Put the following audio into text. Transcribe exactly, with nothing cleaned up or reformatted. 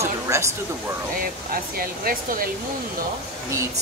To the rest of the world eh, hacia el resto del mundo needs.